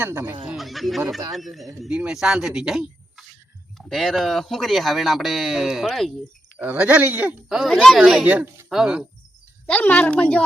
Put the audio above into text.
ને તમે બરોબર દિન મેં શાંત થઈ જાય. તેર શું કરીએ હવે આપણે? ખોળાઈ ગયું. રજા લઈએ. હવ, રજા લઈએ. ઘેર. હવ. ચાલ, મારે પણ જવા.